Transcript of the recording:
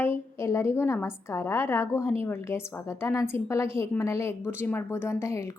Hi ಎಲ್ಲರಿಗೂ ನಮಸ್ಕಾರ. ರಾಘು ಹನಿ ವರ್ಲ್ಡ್ಗೆ ಸ್ವಾಗತ. ನಾನು ಸಿಂಪಲಾಗಿ ಹೇಗೆ ಮನೇಲೇ ಎಗ್ ಬುರ್ಜಿ ಮಾಡ್ಬೋದು ಅಂತ.